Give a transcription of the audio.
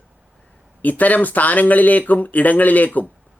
ഇത്തരം സ്ഥാനങ്ങളിലേക്കും ഇടങ്ങളിലേക്കും.